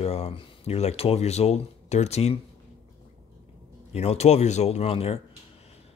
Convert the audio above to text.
You're like 12 years old, 13, you know, 12 years old, around there.